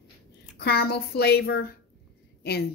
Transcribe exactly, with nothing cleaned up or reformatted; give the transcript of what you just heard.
Caramel flavor and